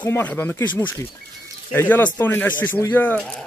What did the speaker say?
مرحبا، ما كاينش مشكل. هي لاصطوني نعس شي شوية.